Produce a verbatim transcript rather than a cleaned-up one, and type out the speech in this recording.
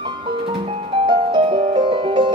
(no speech)